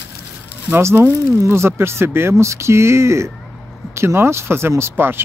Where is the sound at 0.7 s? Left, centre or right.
Right.